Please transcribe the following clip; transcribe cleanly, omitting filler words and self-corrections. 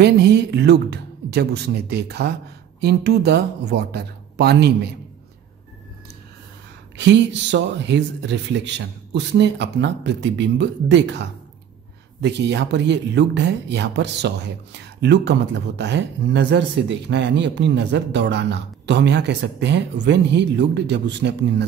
When he looked, जब उसने देखा, into the water, पानी में, he saw his reflection, उसने अपना प्रतिबिंब देखा। देखिए यहाँ पर ये लुक्ड है, यहाँ पर सॉ है। लुक का मतलब होता है नज़र से देखना, यानी अपनी नज़र दौड़ाना। तो हम यहाँ कह सकते हैं when he looked, जब उसने अपनी